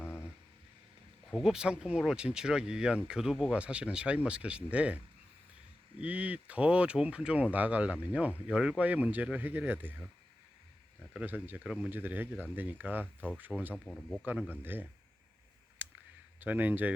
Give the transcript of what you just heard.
고급 상품으로 진출하기 위한 교두보가 사실은 샤인머스켓인데, 이 더 좋은 품종으로 나아가려면요, 열과의 문제를 해결해야 돼요. 그래서 이제 그런 문제들이 해결 안 되니까 더 좋은 상품으로 못 가는 건데, 저는 이제.